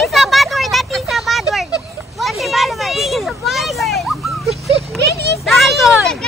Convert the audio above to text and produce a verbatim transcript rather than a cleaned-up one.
Is a bad word. That is a bad word. That's a bad word. Is a bad word. This is Alcohol.